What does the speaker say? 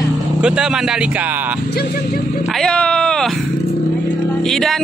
Kuta Mandalika. Ayo. Idan.